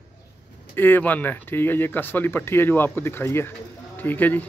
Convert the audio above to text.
A1 है, ठीक है। ये कस वाली पट्टी है जो आपको दिखाई है, ठीक है जी।